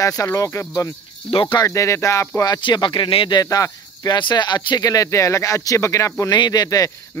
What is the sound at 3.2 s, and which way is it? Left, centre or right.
Speech, left.